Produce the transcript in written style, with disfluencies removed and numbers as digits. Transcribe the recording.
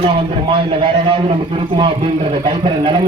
வந்துருமா, இல்ல வேற ஏதாவது நமக்கு இருக்குமா அப்படின்றத பயப்படுற நிலைமை.